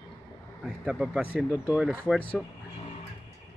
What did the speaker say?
Ahí está papá haciendo todo el esfuerzo.